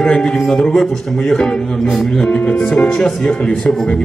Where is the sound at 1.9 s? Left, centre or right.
Centre.